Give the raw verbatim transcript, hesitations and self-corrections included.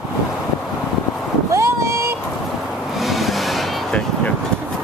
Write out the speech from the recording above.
Lily! Okay, here.